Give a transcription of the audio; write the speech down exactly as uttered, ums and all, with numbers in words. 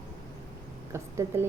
கஷ்டத்துலேயும்.